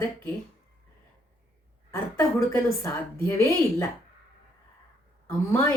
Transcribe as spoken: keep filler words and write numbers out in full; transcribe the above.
ಅದಕ್ಕೆ ಅರ್ಥ ಹುಡುಕಲು ಸಾಧ್ಯವೇ ಇಲ್ಲ. ಅಮ್ಮ.